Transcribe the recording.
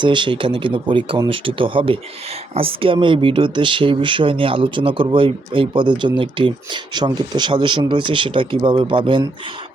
সেইখানে কিন্তু পরীক্ষা অনুষ্ঠিত হবে। আজকে আমি এই ভিডিওতে সেই বিষয় নিয়ে আলোচনা করব। এই পদের জন্য একটি সংক্ষিপ্ত সাজেশন রয়েছে, সেটা কিভাবে পাবেন।